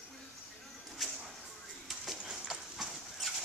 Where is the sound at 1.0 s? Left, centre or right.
Centre.